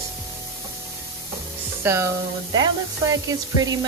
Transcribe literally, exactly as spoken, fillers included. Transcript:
So that looks like it's pretty much.